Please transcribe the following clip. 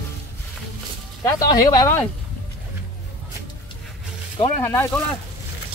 Cá to thiệt các bạn ơi. Cố lên Thành ơi, cố lên.